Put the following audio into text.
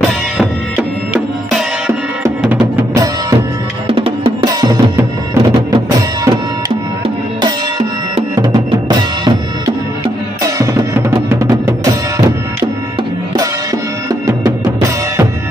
(no speech)